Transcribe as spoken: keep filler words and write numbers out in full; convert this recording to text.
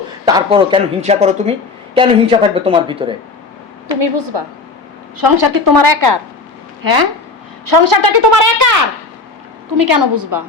তারপরও কেন হিংসা করো তুমি? কেন হিংসা থাকবে তোমার ভিতরে? তুমি বুঝবা, সংসার কি তোমার একার? হ্যাঁ, সংসারটা কি তোমার একার? তুমি কেন বুঝবা?